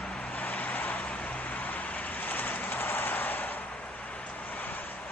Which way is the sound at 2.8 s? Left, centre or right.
Left.